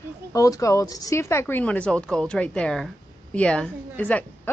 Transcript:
Old gold. See if that green one is old gold right there. Yeah. Is that?